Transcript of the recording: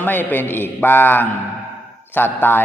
ไม่เป็นอีกบ้าง สัตว์ตาย